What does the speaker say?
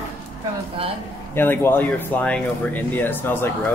From above? Yeah, like while you're flying over India, it smells like rose.